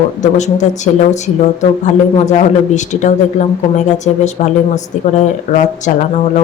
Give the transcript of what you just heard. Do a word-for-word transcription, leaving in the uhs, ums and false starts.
দেবস্মিতার ছেলেও ছিল, তো ভালোই মজা হলো। বৃষ্টিটাও দেখলাম কমে গেছে, বেশ ভালোই মস্তি করে রথ চালানো হলো।